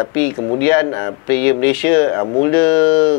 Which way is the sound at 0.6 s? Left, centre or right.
Left.